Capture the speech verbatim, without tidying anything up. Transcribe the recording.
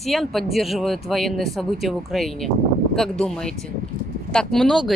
Россиян поддерживают военные события в Украине? Как думаете? Так много?